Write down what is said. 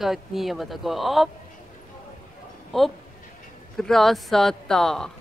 От неба такое, оп, оп, красота.